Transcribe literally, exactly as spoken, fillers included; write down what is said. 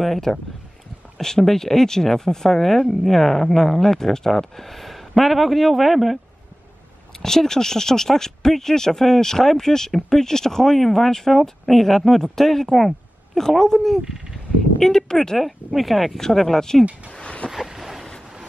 Eten. Als je een beetje eet zien hebt, van, hè? Ja, nou, lekker is dat. Maar daar wou ik het niet over hebben. Zit ik zo, zo, zo straks putjes of uh, schuimpjes in putjes te gooien in Warnsveld. En je raadt nooit wat ik tegenkwam. Je gelooft het niet. In de put, hè? Moet je kijken, ik zal het even laten zien.